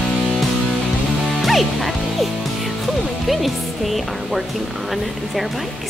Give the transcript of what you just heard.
Hi, puppy. Oh my goodness. They are working on their bikes.